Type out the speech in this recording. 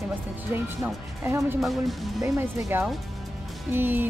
Tem bastante gente, não. É realmente um bagulho bem mais legal. E